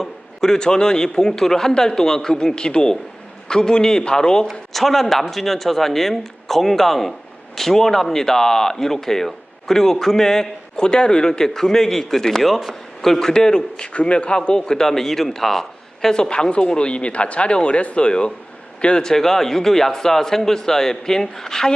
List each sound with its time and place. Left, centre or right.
0.0 s a man's voice: centre
4.4 s speech: centre
13.1 s a man's voice: centre